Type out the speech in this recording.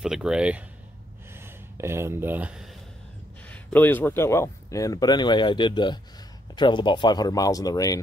For the gray, and really has worked out well. But anyway, I traveled about 500 miles in the rain.